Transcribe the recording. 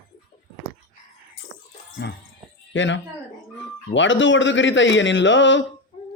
ಹಾಂ, ಏನು ಒಡೆದು ಒಡೆದು ಕರೀತಾ ಇದೀಯ ನಿನ್ಲೋ?